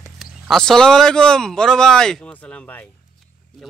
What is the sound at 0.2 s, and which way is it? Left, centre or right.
Speech, centre.